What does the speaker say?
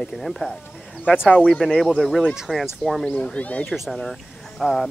Make an impact. That's how we've been able to really transform Indian Creek Nature Center.